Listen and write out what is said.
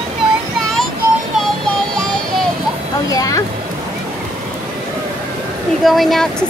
Oh yeah? You going out to